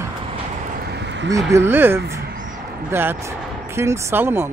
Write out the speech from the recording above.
We believe that King Solomon.